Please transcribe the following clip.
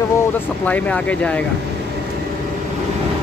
वो उधर सप्लाई में आके जाएगा।